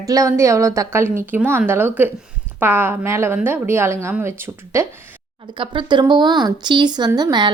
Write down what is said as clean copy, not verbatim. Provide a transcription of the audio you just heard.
வந்து எவ்வளோ தக்காளி நிற்குமோ அந்த அளவுக்கு மேலே வந்து அப்படியே அழுங்காமல் வச்சு விட்டுட்டு அதுக்கப்புறம் திரும்பவும் சீஸ் வந்து மேலே.